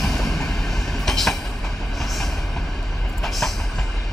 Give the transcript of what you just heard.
(no speech)